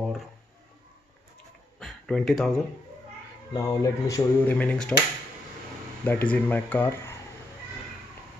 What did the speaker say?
20,000. Now let me show you remaining stuff that is in my car.